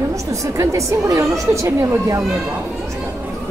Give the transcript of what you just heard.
Eu nu știu, să cânte singură, eu nu știu ce melodie au ele.